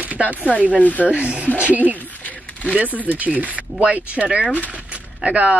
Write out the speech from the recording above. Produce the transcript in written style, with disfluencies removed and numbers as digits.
That's not even the cheese. This is the cheese. White cheddar. I got